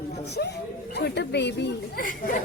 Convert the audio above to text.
छोट बेबी.